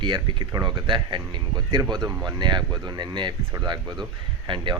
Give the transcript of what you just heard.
TRP ಕಿತ್ಕೊಂಡು ಹೋಗುತ್ತೆ. And ನಿಮ್ಗೆ ಗೊತ್ತಿರ್ಬೋದು, ಮೊನ್ನೆ ಆಗ್ಬೋದು, ನಿನ್ನೆ ಎಪಿಸೋಡ್ ಆಗ್ಬೋದು, ಆ್ಯಂಡ್.